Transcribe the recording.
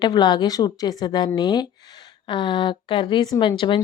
వ్లాగే shoot చేసేదాన్ని. Curries మంచి మంచి.